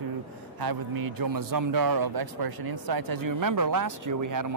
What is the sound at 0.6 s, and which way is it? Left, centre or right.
A man's voice, right.